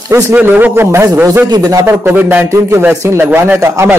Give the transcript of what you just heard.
इसलिए लोगों को महज रोजे की बिना पर कोविड-19 की वैक्सीन लगवाने का अमल।